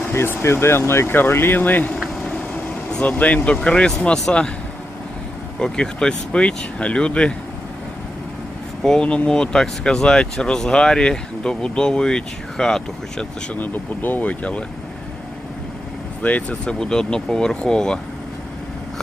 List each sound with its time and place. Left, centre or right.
0.3 s speech: left
3.0 s speech: left
5.5 s speech: centre
8.8 s speech: centre
13.5 s speech: left
16.2 s speech: left
16.6 s speech: centre